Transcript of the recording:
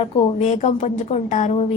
వరకు వేగం పుంజుకుంటారు.